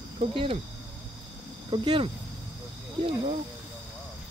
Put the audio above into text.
Go get him. Go get him. Get him, bro.